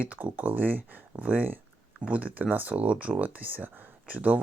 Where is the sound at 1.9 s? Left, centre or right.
Right.